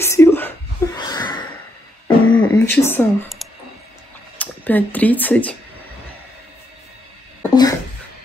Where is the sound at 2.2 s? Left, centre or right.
Centre.